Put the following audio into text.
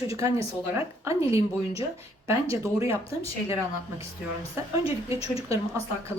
Çocuk annesi olarak anneliğim boyunca bence doğru yaptığım şeyleri anlatmak istiyorum size. Öncelikle çocuklarımı asla